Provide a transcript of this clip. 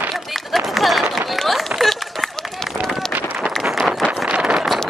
呼んでいただけたらと思います。